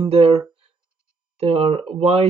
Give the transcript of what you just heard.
There are white.